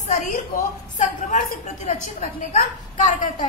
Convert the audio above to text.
शरीर को संक्रमण से प्रतिरक्षित रखने का कार्य करता है।